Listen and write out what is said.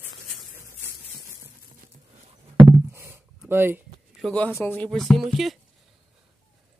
Vai, jogou a raçãozinha por cima aqui.